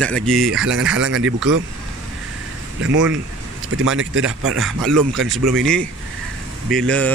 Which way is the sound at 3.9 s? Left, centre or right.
Right.